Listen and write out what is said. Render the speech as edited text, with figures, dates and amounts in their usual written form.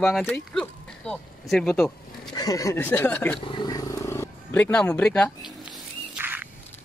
Bangan, Choy. Sir buto. Break na mo, break na.